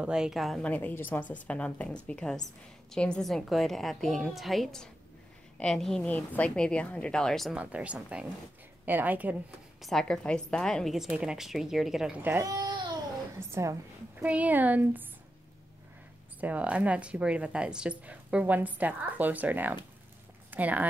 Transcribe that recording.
Like money that he just wants to spend on things, because James isn't good at being tight and he needs like maybe $100 a month or something. And I could sacrifice that and we could take an extra year to get out of debt. So, Prance. So I'm not too worried about that. It's just we're one step closer now. And